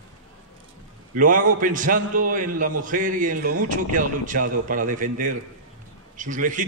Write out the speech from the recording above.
Lo hago pensando en la mujer y en lo mucho que ha luchado para defender sus legítimos.